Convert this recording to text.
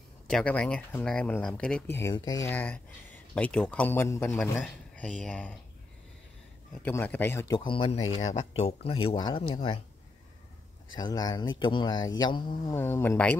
Chào các bạn nha, hôm nay mình làm cái clip giới thiệu cái bẫy chuột thông minh bên mình á. Thì nói chung là cái bẫy chuột thông minh này bắt chuột nó hiệu quả lắm nha các bạn. Thật sự là nói chung là giống mình bẫy.